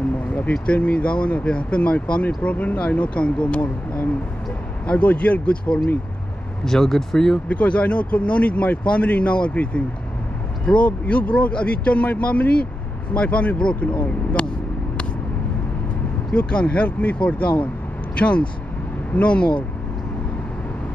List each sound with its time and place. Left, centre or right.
0.3 s speech: left
6.6 s speech: centre
7.4 s speech: left
14.4 s speech: centre
16.3 s speech: left